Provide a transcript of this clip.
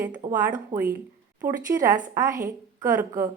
वाढ होईल. पुढची रास आहे कर्क.